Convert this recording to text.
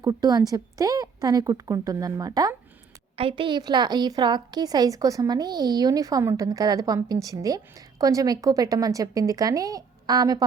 కుట్టు అని చెప్తే తనే కుట్టుకుంటుందన్నమాట. అయితే ఈ ఫ్రాక్కి సైజ్ కోసమని యూనిఫామ్ ఉంటుంది కదా, అది పంపించింది. కొంచెం ఎక్కువ పెట్టమని చెప్పింది, కానీ ఆమె.